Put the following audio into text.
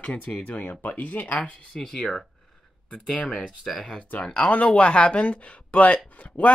Continue doing it, but you can actually see here the damage that it has done. I don't know what happened, but what